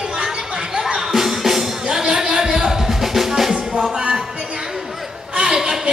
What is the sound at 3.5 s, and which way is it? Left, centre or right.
Music, right.